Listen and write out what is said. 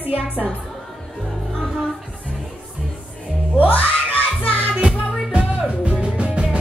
Accents. Uh-huh. One more time before we're done.